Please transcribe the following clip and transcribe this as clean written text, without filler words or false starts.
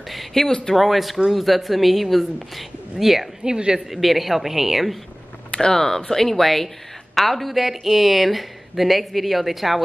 He was throwing screws up to me. He was just being a helping hand. So anyway, I'll do that in the next video that y'all will.